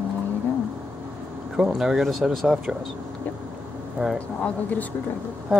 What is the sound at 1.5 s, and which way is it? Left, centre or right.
Speech, centre.